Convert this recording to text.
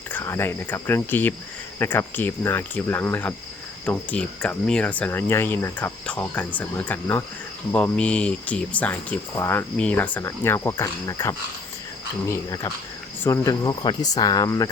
ขาได้นะครับ เรื่องกีบนะครับกีบหน้ากีบหลังนะครับ ตรงกีบกับมีลักษณะใหญ่นะครับทอกันเสมอกันเนาะบ่มีกีบซ้ายกีบขวามีลักษณะยาวกว่ากันนะครับ ตรงนี้นะครับ ส่วนเรื่องหัวข้อที่3นะ